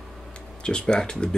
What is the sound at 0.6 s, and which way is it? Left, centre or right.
Speech, centre.